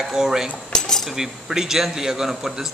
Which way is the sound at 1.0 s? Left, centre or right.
Centre.